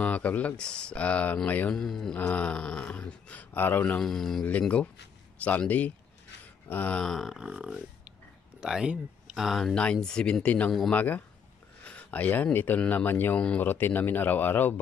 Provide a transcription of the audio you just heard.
Mga ka-vlogs, ngayon araw ng Linggo, Sunday, time 9:17 ng umaga. Ayan, ito na naman yung routine namin araw-araw.